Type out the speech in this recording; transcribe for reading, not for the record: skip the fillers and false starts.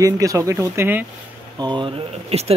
ये इनके सॉकेट होते हैं और इस तरह।